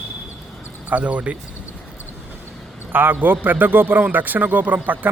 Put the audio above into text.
అదొకటి. ఆ పెద్ద గోపురం దక్షిణ గోపురం పక్కన.